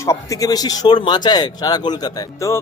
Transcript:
সব থেকে বেশি শোর মাচায় সারা কলকাতায়। তো।